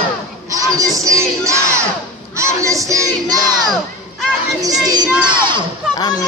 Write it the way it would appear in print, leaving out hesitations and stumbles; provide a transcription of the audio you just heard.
Amnesty now! Amnesty now! Amnesty now!